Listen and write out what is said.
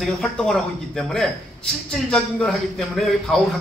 활동을 하고 있기 때문에 실질적인 걸 하기 때문에 여기 바울.